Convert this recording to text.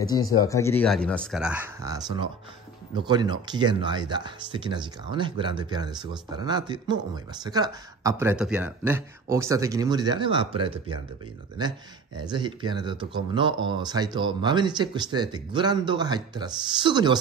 人生は限りがありますから、その残りの期限の間、素敵な時間をね、グランドピアノで過ごせたらなとも思います。それから、アップライトピアノね、大きさ的に無理であればアップライトピアノでもいいのでね、ぜひピアノ .com のサイトをまめにチェックしていて、グランドが入ったらすぐに押